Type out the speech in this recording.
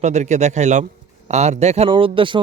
আপনাদেরকে দেখাইলাম। আর দেখানোর উদ্দেশ্য।